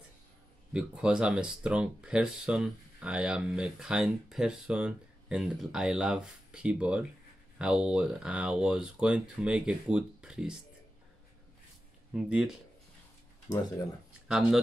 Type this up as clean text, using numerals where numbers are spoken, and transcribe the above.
Because I'm a strong person, I am a kind person, and I love people, I was going to make a good priest. Deal. Να είσαι καλά. I'm not.